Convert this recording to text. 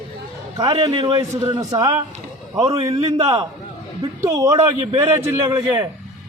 ಕಾರ್ಯನಿರ್ವಹಿಸಿದ್ರೂ ಸಹ ಅವರು ಇಲ್ಲಿಂದ ಬಿಟ್ಟು ಓಡೋಗಿ ಬೇರೆ ಜಿಲ್ಲೆಗಳಿಗೆ.